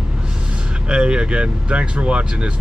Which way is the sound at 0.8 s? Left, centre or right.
Right.